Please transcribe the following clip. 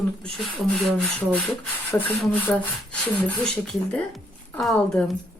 Unutmuşuz, onu görmüş olduk. Bakın onu da şimdi bu şekilde aldım.